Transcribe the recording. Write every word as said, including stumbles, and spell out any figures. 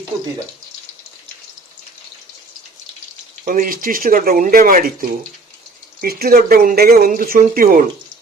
ಕೂತಿದ ಒಂದು ಇಷ್ಟಿಷ್ಟು ದೊಡ್ಡ ಉಂಡೆ ಮಾಡಿತ್ತು. ಇಷ್ಟು ದೊಡ್ಡ ಉಂಡೆಗೆ ಒಂದು ಶುಂಠಿ ಹೋಳು.